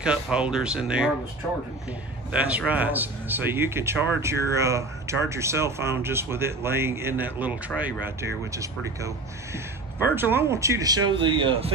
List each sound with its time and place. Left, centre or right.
0.0 s speech: centre
2.3 s speech: centre